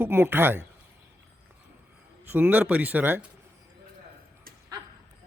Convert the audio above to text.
खूप मोठा आहे, सुंदर परिसर आहे.